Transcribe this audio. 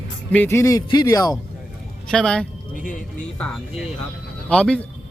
มีที่นี่ที่เดียว ใช่ไหม มีสามที่ครับ อ๋อมี